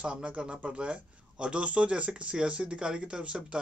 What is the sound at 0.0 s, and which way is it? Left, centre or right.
Speech, right.